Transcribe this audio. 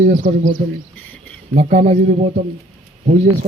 చేసుకొని పోతాం, మక్కా మసీదు పోతాం, పూజ చేసుకో.